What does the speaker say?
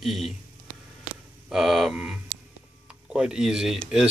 E. Quite easy.